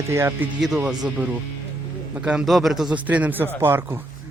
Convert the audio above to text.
Я під'їду, вас заберу. Ми кажемо, добре, то зустрінемося в парку.